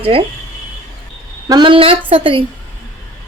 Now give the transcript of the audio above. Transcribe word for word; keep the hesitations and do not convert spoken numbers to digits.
মাম্মাম নাচ তাড়াতাড়ি।